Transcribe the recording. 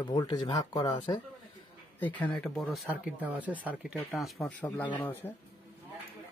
Voltage ভাগ করা আছে। এখানে একটা বড় সার্কিট দেওয়া আছে, সার্কিটে ট্রান্সফর্মার সব লাগানো আছে।